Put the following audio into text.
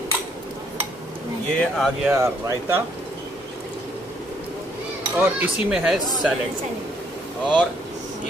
ये आ गया रायता और इसी में है सैलेड और।